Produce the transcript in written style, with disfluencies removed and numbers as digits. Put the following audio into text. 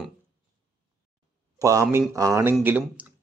Farming ആണെങ്കിലും.